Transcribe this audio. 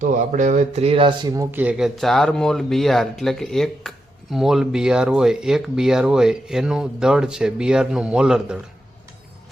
તો આપણે હવે ત્રિરાશિ મૂકીએ કે 4 મોલ બીઆર, એટલે કે 1 મોલ બીઆર હોય, એક બીઆર હોય, એનું દળ છે બીઆરનું મોલર દળ.